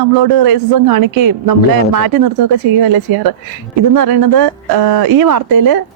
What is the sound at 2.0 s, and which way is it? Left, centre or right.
Speech, right.